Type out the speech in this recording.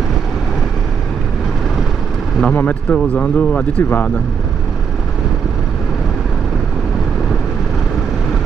Normalmente estou usando aditivada.